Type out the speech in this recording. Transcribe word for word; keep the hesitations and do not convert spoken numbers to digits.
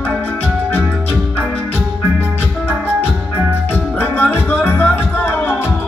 Rico, rico, rico, rico.